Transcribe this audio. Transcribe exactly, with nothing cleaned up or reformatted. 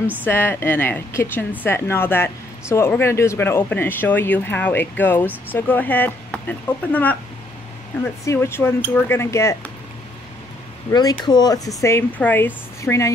Set and a kitchen set and all that. So what we're gonna do is we're gonna open it and show you how it goes. So go ahead and open them up and let's see which ones we're gonna get. Really cool. It's the same price, three ninety-nine.